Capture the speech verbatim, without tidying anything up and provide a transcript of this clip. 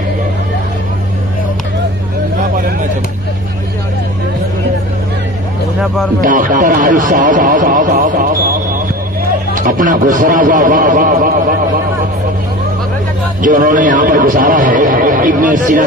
Doctor Arif साहब अपना गुजरा हुआ वक्त जो उन्होंने यहाँ पर गुजारा है, इब्ने सीना।